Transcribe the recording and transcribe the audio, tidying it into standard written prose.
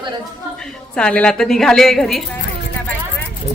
चालेल, आता निघाले घरी.